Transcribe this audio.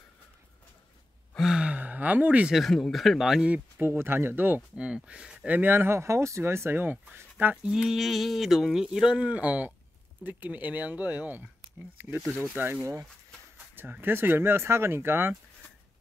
아무리 제가 농가를 많이 보고 다녀도 애매한 하우스가 있어요. 딱 이 동이 이런 느낌이 애매한 거예요. 이것도 저것도 아니고. 자, 계속 열매가 삭으니까.